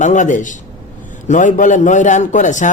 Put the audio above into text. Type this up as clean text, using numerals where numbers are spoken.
বাংলাদেশ। 9 বলে 9 রান করে।